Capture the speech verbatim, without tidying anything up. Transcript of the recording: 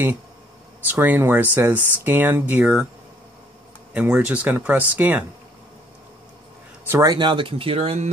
Screen where it says scan gear, and we're just gonna press scan. So right now the computer in